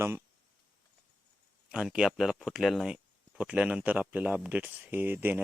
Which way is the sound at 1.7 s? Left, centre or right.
Centre.